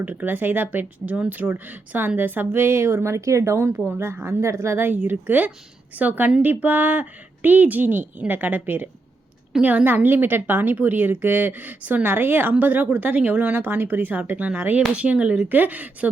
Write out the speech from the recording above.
இருக்குல்ல, Saidapet Jones road. So அந்த subway ஒரு மாதிரி கீழே டவுன் போகும்ல, அந்த இடத்துல தான் இருக்குது. ஸோ கண்டிப்பாக டீ ஜீனி இந்த கடை பேர். இங்கே வந்து அன்லிமிட்டெட் பானிபூரி இருக்குது. ஸோ நிறைய 50 ரூபா கொடுத்தா நீங்கள் எவ்வளோ வேணால் பானிபூரி சாப்பிட்டுக்கலாம். நிறைய விஷயங்கள் இருக்குது. ஸோ.